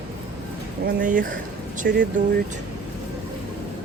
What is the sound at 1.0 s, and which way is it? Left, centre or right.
Speech, right.